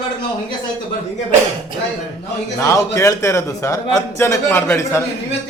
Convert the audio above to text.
ನಾವು ಹಿಂಗೆ ಸಾಯ್ತು ಬರ್ರಿ. ಹಿಂಗೆ ಬರ್ರಿ. ನಾವು ಹಿಂಗೆ. ನಾವು ಕೇಳ್ತಾ ಇರೋದು ಸರ್, 10 ಜನಕ್ಕೆ ಮಾಡಬೇಡಿ ಸರ್. ನೀವೇ.